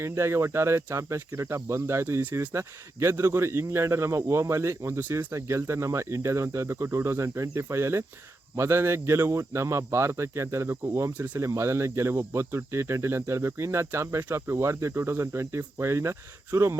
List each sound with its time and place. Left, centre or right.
0.0 s speech: right